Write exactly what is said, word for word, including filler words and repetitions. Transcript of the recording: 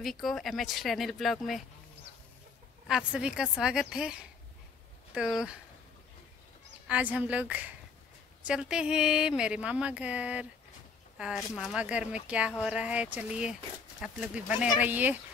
सभी को M H रेनिल blog में आप सभी का स्वागत है। तो आज हम लोग चलते हैं मेरे मामा घर, और मामा घर में क्या हो रहा है चलिए आप लोग भी बने रहिए।